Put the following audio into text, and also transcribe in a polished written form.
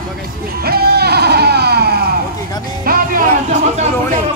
Okey, kami buat gunung ni.